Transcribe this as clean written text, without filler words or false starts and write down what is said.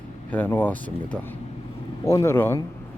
해 놓았습니다. 오늘은